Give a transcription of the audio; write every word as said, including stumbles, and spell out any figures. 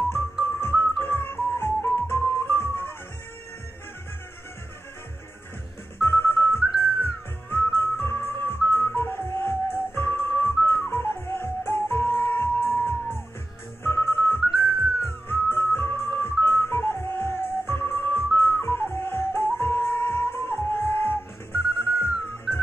(no speech)